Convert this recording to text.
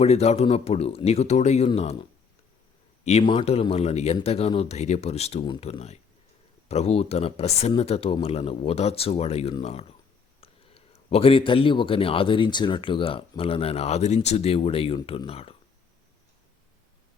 దాటునప్పుడు నీకు తోడయ్యున్నాను. ఈ మాటలు మనల్ని ఎంతగానో ధైర్యపరుస్తూ ఉంటున్నాయి. ప్రభువు తన ప్రసన్నతతో మనలను ఓదార్చువాడై ఉన్నాడు. ఒకని తల్లి ఒకని ఆదరించినట్లుగా మనల్ని ఆయన ఆదరించు దేవుడై ఉంటున్నాడు.